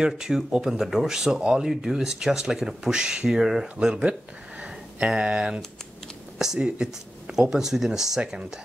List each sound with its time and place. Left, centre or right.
0.0 s speech: centre